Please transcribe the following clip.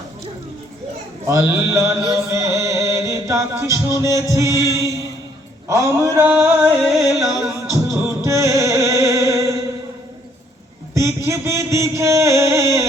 আল্লাহ নামের ডাক শুনেছি, আমরা এলাম ছুটে, দিক বিদিকে।